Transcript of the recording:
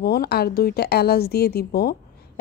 আর 2টা এলাচ দিয়ে দিব।